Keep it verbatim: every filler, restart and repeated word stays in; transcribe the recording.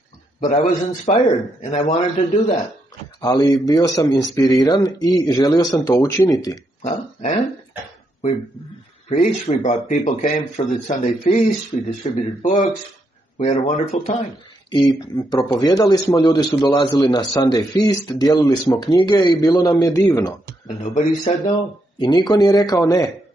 But I was inspired and I wanted to do that. Ali bio sam inspiriran i želio sam to učiniti. Huh? And we preached, we brought people came for the Sunday feast, we distributed books, we had a wonderful time. I propovijedali smo, ljudi su dolazili na Sunday Feast, dijelili smo knjige i bilo nam je divno. And nobody said no. I niko nije rekao ne.